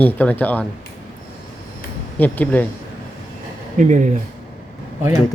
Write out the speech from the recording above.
นี่กำลังจะ on เงียบกริบเลย ไม่มีอะไรเลยอ๋อยัง